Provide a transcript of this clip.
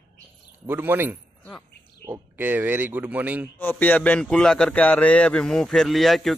Good morning. Okay, very good morning. तो पिया बहन कुल्ला करके आ रहे हैं, अभी मुंह फेर लिया। क्यों?